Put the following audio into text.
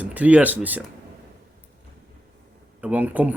3 years visa এবং।